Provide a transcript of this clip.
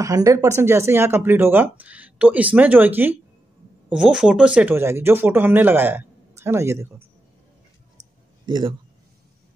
100% जैसे यहाँ कंप्लीट होगा तो इसमें जो है कि वो फ़ोटो सेट हो जाएगी जो फ़ोटो हमने लगाया है, है ना। ये देखो, ये देखो।